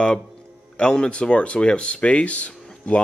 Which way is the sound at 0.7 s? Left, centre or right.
Centre.